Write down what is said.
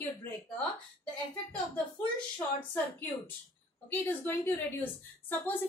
Breaker, the effect of the full short circuit, okay, it is going to reduce. Suppose if